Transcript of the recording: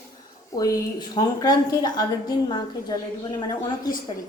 ওই সংক্রান্তির আগের দিন মাকে জলে ডুবানো, মানে 29 তারিখ।